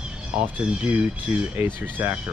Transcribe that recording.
often due to Acer saccharum.